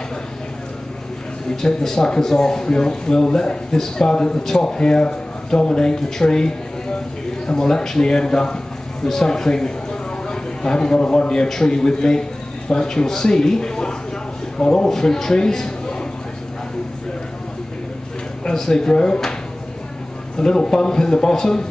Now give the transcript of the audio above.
We take the suckers off, we'll let this bud at the top here dominate the tree, and we'll actually end up with something. I haven't got a one-year tree with me, but you'll see on all fruit trees as they grow a little bump in the bottom.